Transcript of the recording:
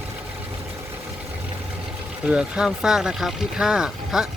เรือข้ามฟากนะครับที่ท่าพระ